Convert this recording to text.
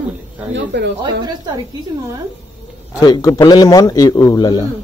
No, pero Ay, pero está riquísimo, ¿eh? Sí, ponle limón y la.